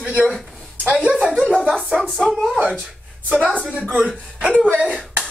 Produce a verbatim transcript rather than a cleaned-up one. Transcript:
Video. And yes, I do love that song so much. So that's really good. Anyway.